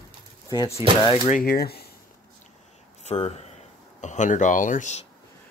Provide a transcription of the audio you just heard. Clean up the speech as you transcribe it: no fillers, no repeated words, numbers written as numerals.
Fancy bag right here for $100.